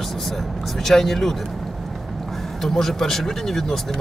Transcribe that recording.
За все, звичайні люди. То може перші людяні відносини.